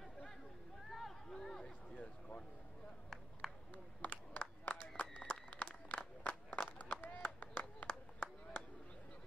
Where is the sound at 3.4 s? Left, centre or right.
Centre.